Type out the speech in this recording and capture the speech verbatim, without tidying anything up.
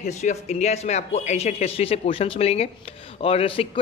History of India, इसमें आपको ancient history से क्वेश्चंस मिलेंगे और।